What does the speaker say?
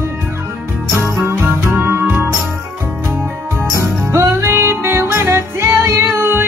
Believe me when I tell you,